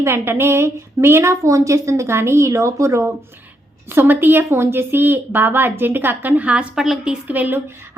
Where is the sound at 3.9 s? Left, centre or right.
Right.